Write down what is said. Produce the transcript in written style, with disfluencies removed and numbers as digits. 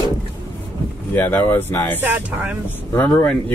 Yeah, that was nice. Sad times. Remember when you